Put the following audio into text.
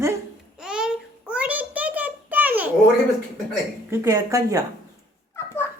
Oreo ബിസ്ക്കറ്റാണേ. ഇത് കേക്കല്ല.